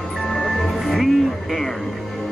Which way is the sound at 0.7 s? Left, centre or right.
Centre.